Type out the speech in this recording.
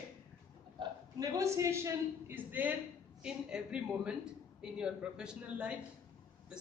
Negotiation is there in every moment in your professional life.